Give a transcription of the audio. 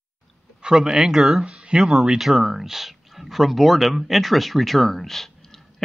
From anger, humor returns. From boredom, interest returns.